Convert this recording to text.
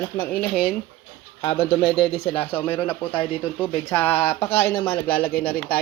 Anak ng inahin habang dumedede sila. So mayroon na po tayo dito tubig. Sa pakain naman, naglalagay na rin tayo.